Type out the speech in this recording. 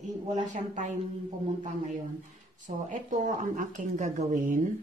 Wala siyang time pumunta ngayon. So, ito ang aking gagawin.